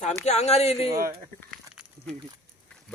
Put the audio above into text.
सामकी आंगार येयली.